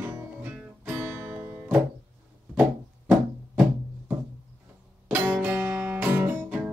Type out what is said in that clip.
(no speech)